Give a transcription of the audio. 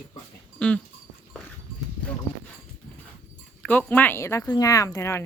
กกไม้แล้วคืองามแท้เนาะ